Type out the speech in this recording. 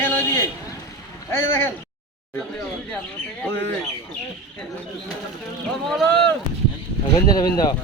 এই দেখেন।